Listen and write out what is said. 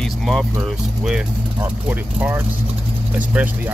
These mufflers with our ported parts, especially.